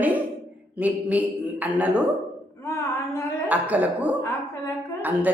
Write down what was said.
మీ అన్నలు మా అన్నలు అక్కలకు అక్కలకు.